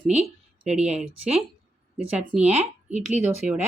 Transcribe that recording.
Chutney ready ஆயிடுச்சு. இந்த சட்னியை இட்லி தோசையோட.